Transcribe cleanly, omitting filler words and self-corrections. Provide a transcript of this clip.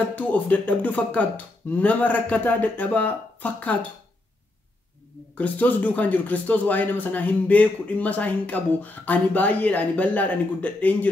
Of dadhabduu fakkaattu, nama rakkataa dadhabaa fakkaatu. Kiristoos duukaan jiru, Kiristoos waa'ee nama sanaa hin beeku, dhimma isaa hin qabu. Ani baay'eedha, ani bal'aadha, ani guddadheen jira.